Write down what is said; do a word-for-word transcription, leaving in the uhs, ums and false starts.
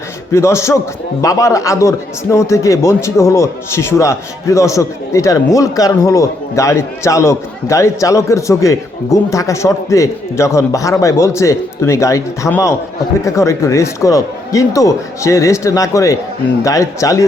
প্রিয় দর্শক, বাবার আদর স্নেহ থেকে বঞ্চিত হলো শিশুরা। প্রিয় দর্শক, এটার মূল কারণ হলো গাড়ির চালক। গাড়ির চালকের চোখে ঘুম থাকা সত্ত্বে যখন বাহার ভাই বলছে তুমি গাড়িটি থামাও, অপেক্ষা করো, একটু রেস্ট করো, কিন্তু সে রেস্ট না করে উম, গাড়ি চালিয়ে।